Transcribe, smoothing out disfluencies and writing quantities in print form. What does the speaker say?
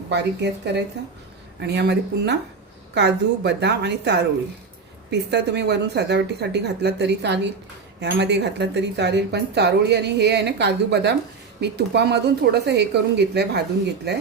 बारीक गॅस करायचा आणि यामध्ये पुन्हा काजू, बदाम आणि चारोळी, पिस्ता तुम्ही वरून सजावटीसाठी घातला तरी चालेल, यामध्ये घातला तरी चालेल, पण चारोळी आणि हे आहे ना काजू बदाम मी तुपामधून थोडंसं हे करून घेतलं आहे, भाजून घेतलं आहे.